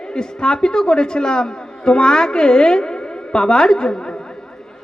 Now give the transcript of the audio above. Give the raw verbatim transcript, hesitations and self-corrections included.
স্থাপিত করেছিলাম তোমাকে পাবার জন্য।